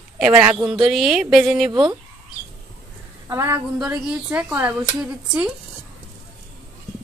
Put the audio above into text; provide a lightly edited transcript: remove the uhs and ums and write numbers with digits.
এবার আগুন ধরিয়ে ভেজে নিব। আমার আগুন ধরে গিয়েছে, কড়াই বসিয়ে দিচ্ছি।